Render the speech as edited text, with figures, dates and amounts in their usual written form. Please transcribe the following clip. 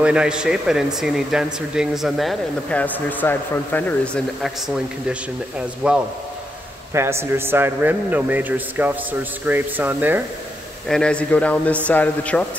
Really nice shape. I didn't see any dents or dings on that, and the passenger side front fender is in excellent condition as well. Passenger side rim, no major scuffs or scrapes on there. And as you go down this side of the truck,